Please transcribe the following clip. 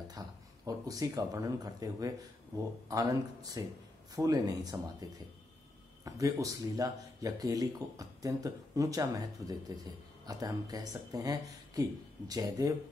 था और उसी का वर्णन करते हुए वो आनंद से फूले नहीं समाते थे। वे उस लीला या केली को अत्यंत ऊंचा महत्व देते थे। अतः हम कह सकते हैं कि जयदेव।